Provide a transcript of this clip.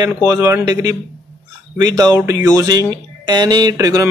And cos 1 degree without using any trigonometric.